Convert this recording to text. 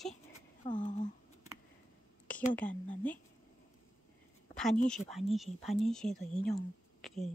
기억이 안 나네. 바니쉬에서 인형.